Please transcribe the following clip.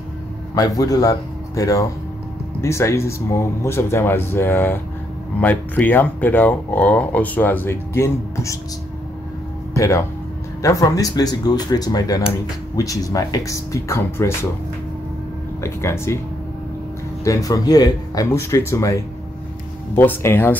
My Voodoo Lab pedal. This I use this most of the time as my preamp pedal or also as a gain boost pedal. Then from this place it goes straight to my dynamic, which is my XP compressor, like you can see. Then from here I move straight to my Boss Enhancer.